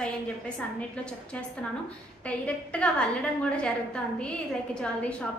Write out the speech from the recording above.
అని చెప్పేసి అన్నిట్లో చెక్ చేస్తున్నాను. డైరెక్ట్గా వెళ్ళడం కూడా జరుగుతుంది, like jewellery shops.